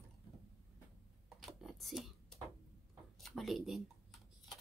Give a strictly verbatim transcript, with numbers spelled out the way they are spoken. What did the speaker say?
Let's see. Mali din.